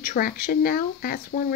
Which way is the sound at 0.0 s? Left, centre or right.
Left.